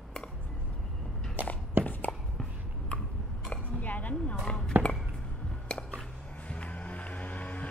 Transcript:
Ông già đánh ngầu không?